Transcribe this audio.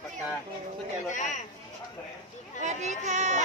ปากกากุญแจรถ สวัสดีค่ะ